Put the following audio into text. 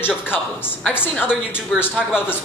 Of couples. I've seen other YouTubers talk about this.